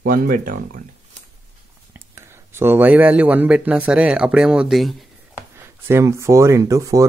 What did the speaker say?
1 పెట్టాం అనుకోండి. So y value 1 పెట్టినా సరే అప్పుడు ఏమవుద్ది, same 4 into 4.